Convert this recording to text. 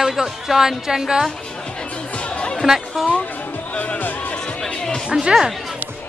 We got giant Jenga, Connect 4, and yeah.